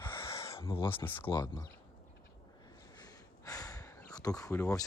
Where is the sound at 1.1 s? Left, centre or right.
Centre.